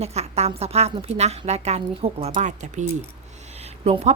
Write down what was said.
นะคะตามสภาพนะพี่นะ รายการนี้600 บาทจ้ะพี่ หลวงพ่อ